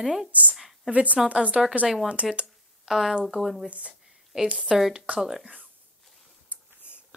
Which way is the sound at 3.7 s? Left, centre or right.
Right.